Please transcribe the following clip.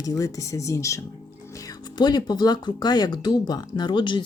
Ділитися з іншими. В полі Павла Крука, як дуба, народжують.